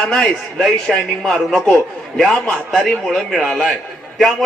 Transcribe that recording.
नाहीस, लई शायनिंग मारू नको, या म्हातारीमुळे मिळालाय. त्यामुळे.